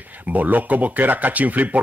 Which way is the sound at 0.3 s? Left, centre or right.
Right.